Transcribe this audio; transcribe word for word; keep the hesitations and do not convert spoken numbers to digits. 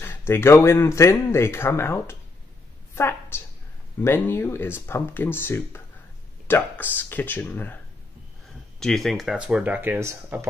They go in thin, they come out fat. Menu is pumpkin soup. Duck's Kitchen. Do you think that's where Duck is? Up